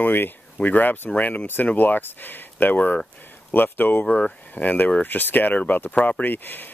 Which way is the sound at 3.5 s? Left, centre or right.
Left.